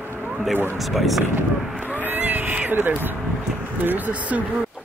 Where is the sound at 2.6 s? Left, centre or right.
Right.